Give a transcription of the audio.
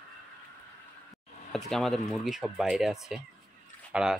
আজকে আমাদের মুরগি সব বাইরে আছে, ছাড়া।